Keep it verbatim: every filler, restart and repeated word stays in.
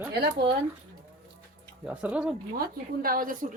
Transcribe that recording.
याला पण. असं पण. मग चुकून दरवाजा सुटला.